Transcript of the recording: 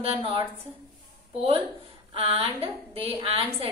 The North Pole and they ants.